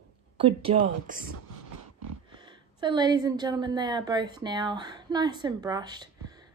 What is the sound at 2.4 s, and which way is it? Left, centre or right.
A woman's voice, centre.